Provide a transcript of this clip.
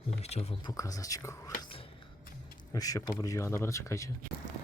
Będę chciał wam pokazać, kurde. Już się pobrudziła, dobra, czekajcie.